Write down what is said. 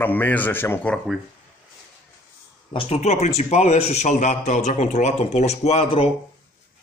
Un mese siamo ancora qui. La struttura principale adesso è saldata, ho già controllato un po' lo squadro.